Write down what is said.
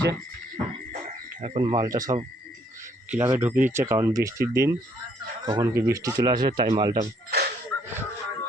এখন মালটা সব ক্লাবে ঢুকিয়ে দিচ্ছে, কারণ বৃষ্টির দিন, কখন কি বৃষ্টি চলে আসে, তাই মালটা।